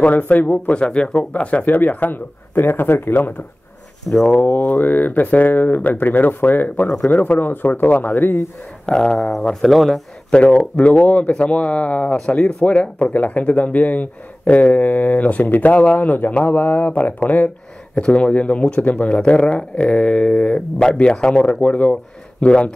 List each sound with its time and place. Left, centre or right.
0.0 s speech: left
0.7 s speech: left
4.1 s speech: centre
4.4 s speech: left
8.8 s speech: centre
10.3 s speech: centre; by 17.5 s left
17.9 s speech: centre